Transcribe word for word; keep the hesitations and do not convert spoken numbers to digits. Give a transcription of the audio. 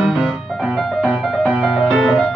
(no speech)